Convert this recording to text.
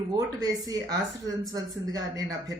Vote వేసి ఆశీర్వదించవలసిందిగా నేను అభ్యర్థిస్తున్నాను.